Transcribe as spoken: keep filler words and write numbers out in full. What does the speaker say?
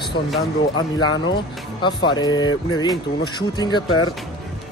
Sto andando a Milano a fare un evento, uno shooting per